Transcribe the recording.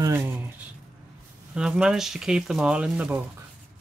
Right. And I've managed to keep them all in the book.